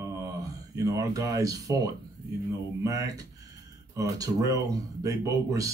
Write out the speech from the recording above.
You know, our guys fought. You know, Mac, Terrell, they both were.